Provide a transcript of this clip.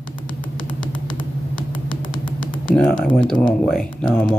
No, I went the wrong way. Now I'm